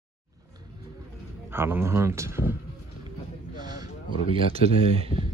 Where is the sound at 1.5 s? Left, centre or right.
Centre.